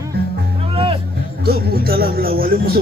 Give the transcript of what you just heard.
Dɔw b'u ta labila walimuso.